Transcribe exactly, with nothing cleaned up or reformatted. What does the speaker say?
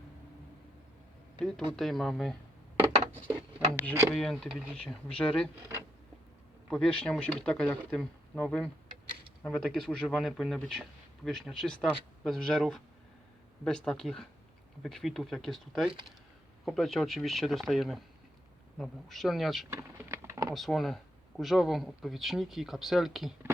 I tutaj mamy ten wyjęty, widzicie, wżery. Powierzchnia musi być taka jak w tym nowym. Nawet jak jest używany, powinna być powierzchnia czysta, bez wżerów, bez takich wykwitów, jak jest tutaj. W komplecie oczywiście dostajemy nowy uszczelniacz, osłonę kurzową, odpowietrzniki, kapselki.